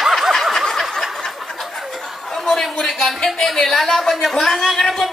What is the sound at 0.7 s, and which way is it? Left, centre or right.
Snicker, centre.